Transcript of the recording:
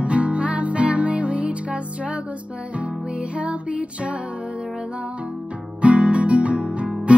My family, we each got struggles, but we help each other along.